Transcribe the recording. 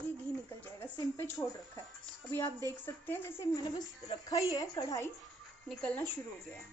ये घी निकल जाएगा, सिम पे छोड़ रखा है। अभी आप देख सकते हैं जैसे मैंने बस रखा ही है, कढ़ाई निकलना शुरू हो गया है।